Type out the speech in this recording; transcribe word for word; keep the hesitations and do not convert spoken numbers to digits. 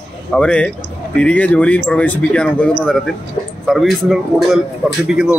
അവരെ തിരികെ ജോലിയിൽ പ്രവേശിപ്പിക്കാൻ ഉതകുന്ന തരത്തിൽ സർവീസുകൾ കൂടുതൽ വർദ്ധിപ്പിക്കുന്നത്.